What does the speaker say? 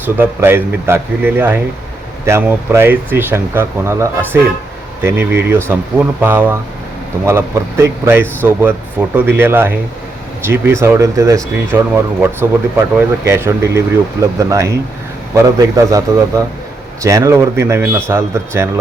सुद्धा प्राईज मी दाखविलेली आहे. त्यामुळं प्राईजची शंका कोणाला असेल त्यांनी व्हिडिओ संपूर्ण पाहावा. तुम्हाला प्रत्येक प्राईजसोबत फोटो दिलेला आहे. जी पीस आवडेल त्याचा स्क्रीनशॉट मारून व्हॉट्सअपवरती पाठवायचं. Cash on delivery उपलब्ध नाही. परत एकदा जाता जाता, चॅनलवरती नवीन असाल तर चॅनल.